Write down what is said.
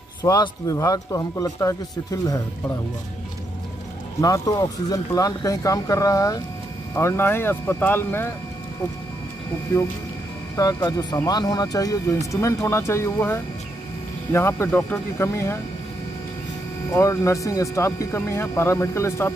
स्वास्थ्य विभाग तो हमको लगता है कि शिथिल है पड़ा हुआ, ना तो ऑक्सीजन प्लांट कहीं काम कर रहा है और ना ही अस्पताल में उपयोगिता का जो सामान होना चाहिए, जो इंस्ट्रूमेंट होना चाहिए वो है। यहाँ पे डॉक्टर की कमी है और नर्सिंग स्टाफ की कमी है, पैरामेडिकल स्टाफ।